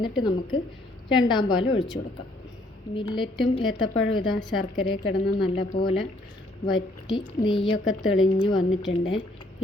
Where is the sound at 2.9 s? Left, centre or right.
Centre.